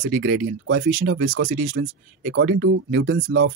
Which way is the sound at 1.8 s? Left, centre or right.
Right.